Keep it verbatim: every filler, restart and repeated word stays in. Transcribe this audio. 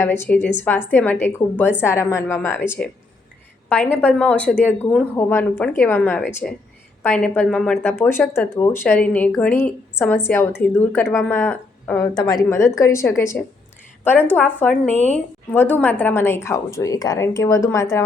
આવે છે, જે સ્વાસ્થ્ય માટે ખૂબ જ સારા માનવામાં આવે છે. પાઇનેપલમાં ઔષધીય ગુણ હોવાનું પણ કહેવામાં આવે છે. પાઇનેપલમાં મળતા પોષક તત્વો શરીરને ઘણી સમસ્યાઓથી દૂર કરવામાં તમારી મદદ કરી શકે છે. પરંતુ આ ફળને વધુ માત્રામાં નહીં ખાવું જોઈએ, કારણ કે વધુ માત્રામાં.